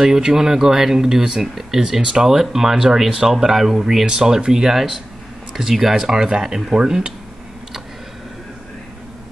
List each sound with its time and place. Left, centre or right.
0.0 s speech: centre